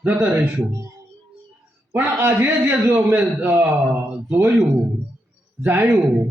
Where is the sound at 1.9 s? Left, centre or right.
Right.